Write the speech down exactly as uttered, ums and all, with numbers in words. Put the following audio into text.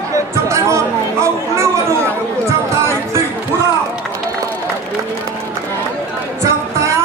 Trọng tài một, ông Lưu Văn Hùng, trọng tài tỉnh Phú Thọ. Trọng tài.